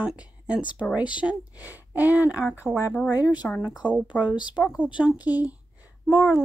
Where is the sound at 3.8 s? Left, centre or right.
Centre.